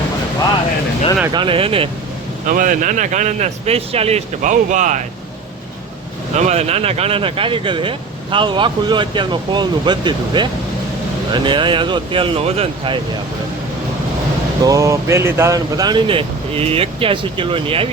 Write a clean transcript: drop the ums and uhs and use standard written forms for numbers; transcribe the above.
વાહ, હે ને નાના ઘાણે હે ને અમારે નાના ઘાણાના સ્પેશિયાલિસ્ટ ભાઉભાઈ, અમારે નાના ઘાણાના કારીગર છે. થાળું આખું જો અત્યારમાં ખોળનું ભરી દીધું છે અને અહીંયા જો તેલનો વજન થાય છે આપણે. તો પેલી ધારણ ભરાણીને એ 81 કિલોની આવી.